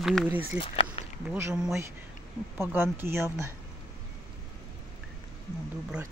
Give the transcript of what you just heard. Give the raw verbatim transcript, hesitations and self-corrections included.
Вылезли. Боже мой, поганки явно. Надо убрать.